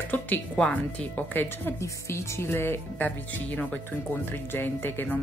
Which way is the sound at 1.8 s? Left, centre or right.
Left.